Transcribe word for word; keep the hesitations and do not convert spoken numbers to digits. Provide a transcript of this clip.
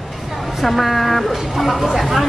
Sama.